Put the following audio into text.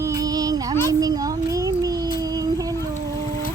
Miming, na Miming, oh Miming. Hello.